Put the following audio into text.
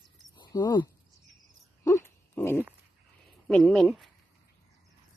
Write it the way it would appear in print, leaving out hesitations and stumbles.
เหม็น เหม็นเหม็น